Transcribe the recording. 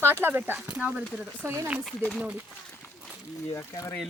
ಪಟ್ಲ ಬೆಟ್ಟ ನಾವು ಬರ್ತಿರೋದು. ಸೊ ಏನು ಅನಿಸ್ತಿದೆ ಇದು ನೋಡಿ? ಯಾಕಂದ್ರೆ.